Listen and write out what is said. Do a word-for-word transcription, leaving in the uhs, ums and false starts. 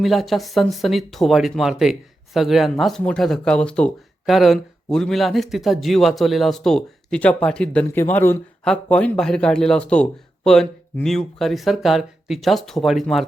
उर्मिलाच्या सनसनीत थोबाडीत मारते. सगळ्यांनाच मोठा धक्का बसतो, कारण उर्मिलानेच तिचा जीव वाचवलेला असतो. तिच्या पाठीत दणके मारून हा कॉईन बाहेर काढलेला असतो, पण निरुपकारी सरकार तिच्याच थोबाडीत मारते.